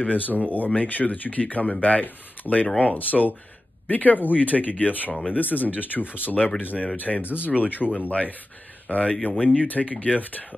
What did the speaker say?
Or make sure that you keep coming back later on. So be careful who you take your gifts from. And this isn't just true for celebrities and entertainers. This is really true in life. When you take a gift